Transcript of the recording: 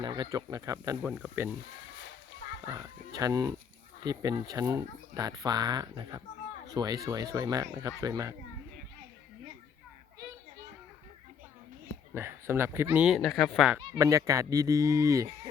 นังกระจกนะครับ ด้านบนก็เป็น ชั้นที่เป็นชั้นดาดฟ้านะครับ สวยสวยสวยมากนะครับ สวยมาก นะสำหรับคลิปนี้นะครับ ฝากบรรยากาศดีๆ